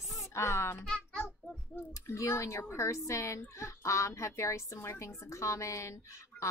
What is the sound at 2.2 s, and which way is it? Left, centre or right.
Speech, left.